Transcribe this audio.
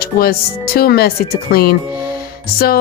Was too messy to clean. So